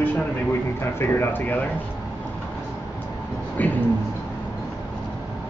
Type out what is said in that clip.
And maybe we can kind of figure it out together.